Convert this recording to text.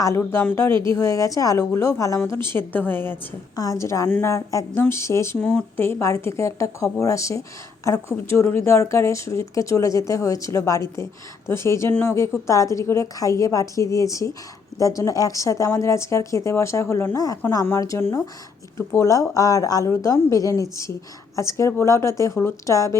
আলুর দমটাও রেডি হয়ে গেছে, আলুগুলোও ভালো মতন সেদ্ধ হয়ে গেছে। আজ রান্নার একদম শেষ মুহূর্তে বাড়ি থেকে একটা খবর আসে, আর খুব জরুরি দরকারে সুরজিৎকে চলে যেতে হয়েছিল বাড়িতে। তো সেই জন্য ওকে খুব তাড়াতাড়ি করে খাইয়ে পাঠিয়ে দিয়েছি, যার জন্য একসাথে আমাদের আজকে আর খেতে বসা হলো না। এখন আমার জন্য একটু পোলাও আর আলুর দম বেড়ে নিচ্ছি। আজকের পোলাওটাতে হলুদটা।